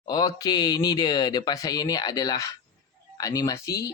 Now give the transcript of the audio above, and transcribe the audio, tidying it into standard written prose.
Okey, ini dia. Depan saya ni adalah animasi.